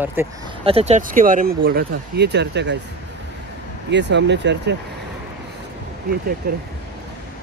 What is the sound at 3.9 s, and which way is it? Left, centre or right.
Speech, right.